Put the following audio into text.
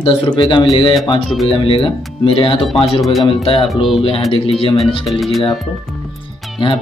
10 रुपये का मिलेगा या 5 रुपये का मिलेगा। मेरे यहाँ तो 5 रुपये का मिलता है, आप लोग यहाँ देख लीजिए, मैनेज कर लीजिएगा आप लोग। यहाँ।